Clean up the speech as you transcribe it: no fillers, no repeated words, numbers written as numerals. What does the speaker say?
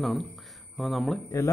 ആണ്. അപ്പോൾ നമ്മൾ എല്ലാ